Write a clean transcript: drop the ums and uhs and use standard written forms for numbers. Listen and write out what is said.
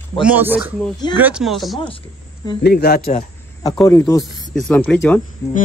Mosque. Great mosque. Yeah, Great mosque. The mosque. Meaning that according to those Islamic religion,